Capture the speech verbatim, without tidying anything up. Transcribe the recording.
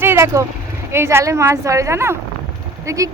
এই দেখো, এই জালে মাছ ধরে জানো? কি।